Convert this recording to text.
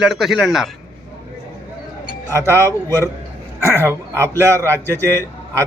लढत कशी लढणार? आता वर आपल्या राज्याचे.